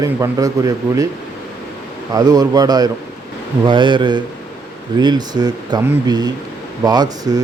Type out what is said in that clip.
பண்ணுறதுக்குரிய கூலி அது ஒரு பாடாயிரும். வயரு, ரீல்ஸு, கம்பி, பாக்ஸு.